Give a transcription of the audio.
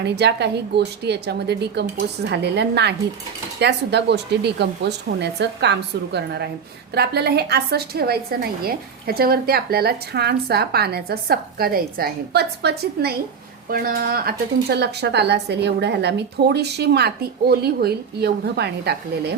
आणि ज्या काही गोष्टी याच्यामध्ये डिकम्पोज झालेल्या नाहीत त्यासुद्धा गोष्टी डिकम्पोज होण्याचं काम सुरू करणार आहे. तर आपल्याला हे असंच ठेवायचं नाही आहे, ह्याच्यावरती आपल्याला छानसा पाण्याचा सबका द्यायचा आहे. पचपचीत नाही, पण आता तुमच्या लक्षात आलं असेल एवढ्या ह्याला मी थोडीशी माती ओली होईल एवढं पाणी टाकलेलं आहे.